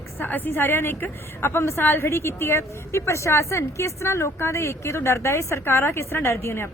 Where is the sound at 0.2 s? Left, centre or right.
Left.